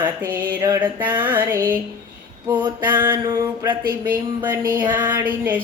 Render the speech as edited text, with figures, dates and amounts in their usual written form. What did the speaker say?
હાથે રડતા રે. પોતાનું પ્રતિબિંબ નિહાળીને.